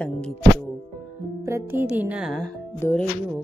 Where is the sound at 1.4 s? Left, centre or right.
Centre.